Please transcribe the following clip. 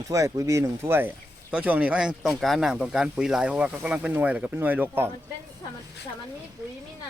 ถ้วยปุ๋ยบีหนึ่งถ้วยเพราะช่วงนี้เขายังต้องการน้ำต้องการปุ๋ยหลายเพราะว่าเขากำลังเป็นหน่วยแล้วก็เป็นหน่วยดกพร้อม ถ้ามันมีปุ๋ยมีน้